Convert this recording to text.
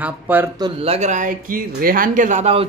यहाँ पर तो लग रहा है कि रेहान के ज़्यादा हो।